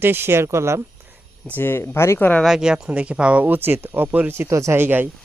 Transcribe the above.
এটাই শেয়ার করলাম যে বাড়ি করার আগে আপনাদেরকে পাওয়া উচিত অপরিচিত জায়গায়।